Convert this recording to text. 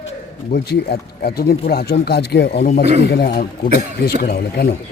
বলছি, এতদিন পরে আচমকা আজকে অনুপ মাঝিকে এখানে কোর্টে পেশ করা হলো কেন?